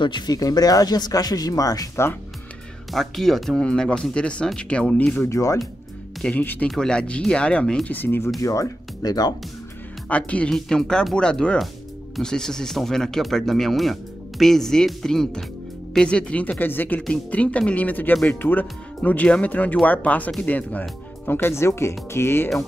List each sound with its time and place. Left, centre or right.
0.0 s speech: left
2.9 s speech: centre
5.2 s speech: left
6.2 s speech: centre
7.8 s speech: left
8.4 s speech: left
10.0 s speech: centre
10.5 s speech: centre
21.3 s speech: left